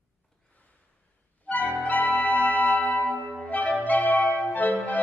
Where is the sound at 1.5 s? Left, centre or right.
Left.